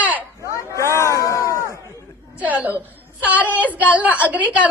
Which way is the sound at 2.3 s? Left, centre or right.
Right.